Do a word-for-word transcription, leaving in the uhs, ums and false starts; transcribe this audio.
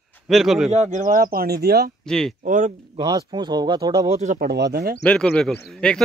बिल्कुल बिल्कुल। यूरिया गिरवाया, पानी दिया जी, और घास फूस होगा थोड़ा बहुत, उसे पड़वा देंगे। बिल्कुल बिल्कुल। एक तो।